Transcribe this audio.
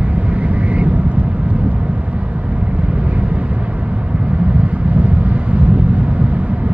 (no speech)